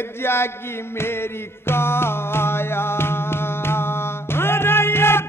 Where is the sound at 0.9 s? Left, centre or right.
Left.